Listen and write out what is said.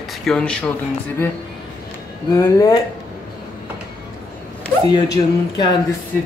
Görmüş olduğunuz gibi böyle Ziya Can'ın kendisi.